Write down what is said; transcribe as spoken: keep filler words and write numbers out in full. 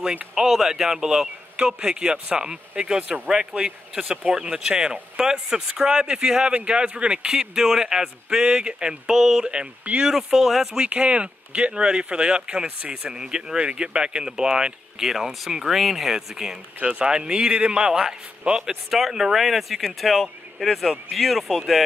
Link all that down below. Go pick you up something. It goes directly to supporting the channel. But subscribe if you haven't, guys. We're gonna keep doing it as big and bold and beautiful as we can. Getting ready for the upcoming season and getting ready to get back in the blind. Get on some greenheads again, because I need it in my life. Well, it's starting to rain, as you can tell. It is a beautiful day.